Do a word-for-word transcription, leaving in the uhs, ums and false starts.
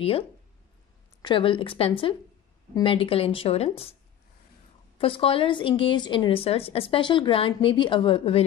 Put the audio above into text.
Travel expensive, medical insurance. For scholars engaged in research, a special grant may be available.